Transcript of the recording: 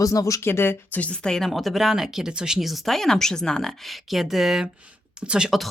Bo znowuż, kiedy coś zostaje nam odebrane, kiedy coś nie zostaje nam przyznane, kiedy coś odchodzi,